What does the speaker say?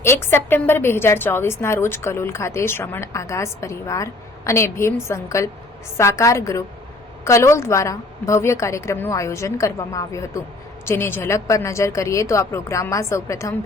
1 September 2024ના રોજ કલોલ ખાતે શ્રમણ આગાસ પરિવાર અને ભીમ સંકલ્પ સાકાર ગ્રુપ કલોલ દ્વારા ભવ્ય કાર્યક્રમનું આયોજન કરવામાં આવ્યું હતું, જેની ઝલક પર નજર કરીએ તો આ પ્રોગ્રામમાં સૌપ્રથમ.